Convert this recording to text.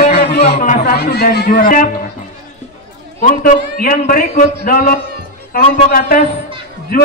Juara 2 kelas 1 dan juara. Untuk yang berikut dalam kelompok atas juara.